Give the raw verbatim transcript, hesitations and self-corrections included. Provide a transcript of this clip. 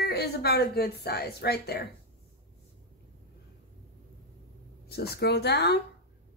Is about a good size right there. So scroll down.